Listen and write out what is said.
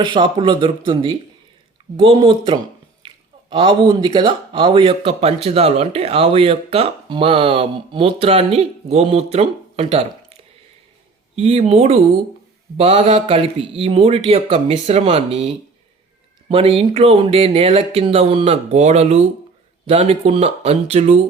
షాపుల్లో దొరుకుతుంది. గోమూత్రం, ఆవు ఉంది కదా, ఆవు యొక్క పంచదాలు అంటే ఆవు యొక్క మూత్రాన్ని గోమూత్రం అంటారు. ఈ మూడు బాగా కలిపి ఈ మూడిటి యొక్క మిశ్రమాన్ని మన ఇంట్లో ఉండే నేల కింద ఉన్న గోడలు, దానికి ఉన్న అంచులు.